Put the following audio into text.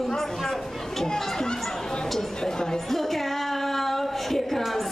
Catch thieves, just like flies. Look out! Here comes.